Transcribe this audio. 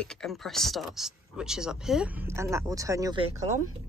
And press start, which is up here, and that will turn your vehicle on.